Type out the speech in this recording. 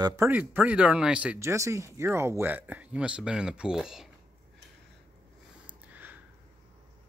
Pretty darn nice day. Jesse, you're all wet. You must have been in the pool.